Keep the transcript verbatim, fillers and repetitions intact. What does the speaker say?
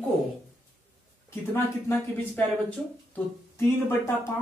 को कितना कितना के बीच प्यारे बच्चों, तो तीन बट्टा पांच।